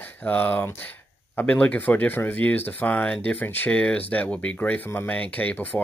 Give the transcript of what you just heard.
I've been looking for different reviews to find different chairs that would be great for my man cave before